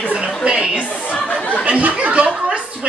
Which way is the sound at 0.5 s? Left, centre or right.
Right.